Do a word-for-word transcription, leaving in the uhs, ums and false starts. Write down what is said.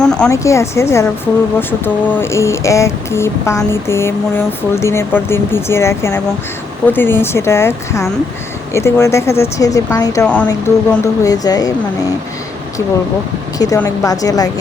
এমন অনেকেই আছে যারা ভুলবশত এই একই পানিতে মরিয়ম ফুল দিনের পর দিন ভিজিয়ে রাখেন এবং প্রতিদিন সেটা খান। এতে করে দেখা যাচ্ছে যে পানিটা অনেক দুর্গন্ধ হয়ে যায়, মানে কি বলবো, খেতে অনেক বাজে লাগে।